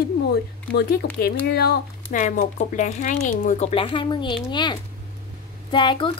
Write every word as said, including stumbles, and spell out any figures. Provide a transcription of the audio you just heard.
Chín mười, mười cái cục kẹo Milo mà một cục là hai ngàn, mười cục là hai mươi ngàn nha. Và cuối